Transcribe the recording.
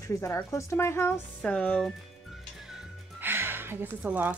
Trees that are close to my house, so I guess it's a loss.